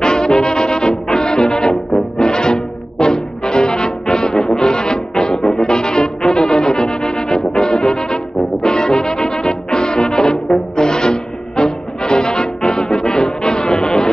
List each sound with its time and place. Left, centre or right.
0.0 s music: centre